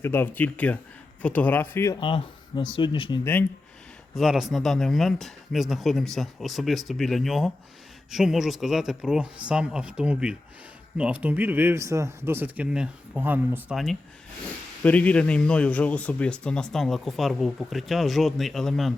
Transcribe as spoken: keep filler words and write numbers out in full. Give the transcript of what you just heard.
Кидав тільки фотографію, а на сьогоднішній день, зараз на даний момент, ми знаходимося особисто біля нього. Що можу сказати про сам автомобіль? Ну, автомобіль виявився в досить таки непоганому стані. Перевірений мною вже особисто на стан лакофарбового покриття, жодний елемент.